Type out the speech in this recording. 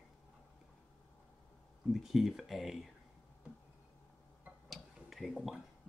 In the key of A. Take one.